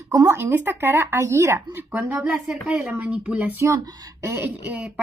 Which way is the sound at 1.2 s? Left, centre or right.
Right.